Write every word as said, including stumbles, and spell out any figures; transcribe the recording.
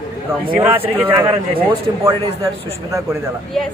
శివరాత్రికి జాగారం చేసి. Most important is that Sushmita Konidela.